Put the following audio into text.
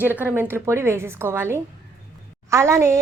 జీలకర్ర మెంతుల పొడి వేసేసుకోవాలి. అలానే.